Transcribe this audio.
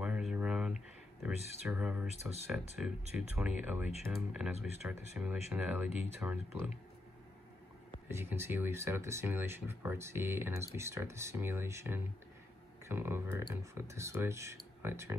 Wires around. The resistor, however, is still set to 220 OHM, and as we start the simulation, the LED turns blue. As you can see, we've set up the simulation for part C, and as we start the simulation, come over and flip the switch, light turns.